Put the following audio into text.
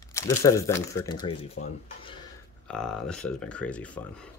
This set has been freaking crazy fun. This set has been crazy fun.